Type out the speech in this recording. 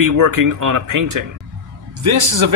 Be working on a painting. This is a